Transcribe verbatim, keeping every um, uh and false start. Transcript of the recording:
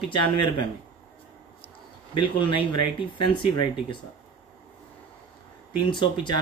पचानवे रुपये में, बिल्कुल नई variety, fancy variety के साथ तीन सौ पचानवे।